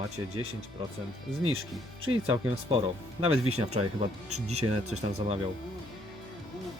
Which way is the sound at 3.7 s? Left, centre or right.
Right.